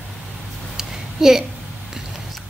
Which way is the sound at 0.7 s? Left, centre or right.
Centre.